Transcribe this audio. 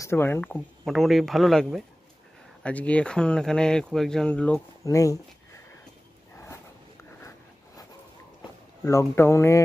আসতে পারেন, খুব মোটামুটি ভালো লাগবে। আজকে এখন এখানে খুব একজন লোক নেই, লকডাউনে।